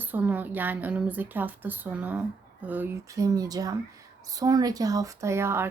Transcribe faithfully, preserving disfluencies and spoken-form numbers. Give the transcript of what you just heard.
Sonu, yani önümüzdeki hafta sonu e, yüklemeyeceğim. Sonraki haftaya.